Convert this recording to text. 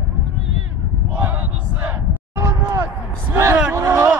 Смерть ворогам!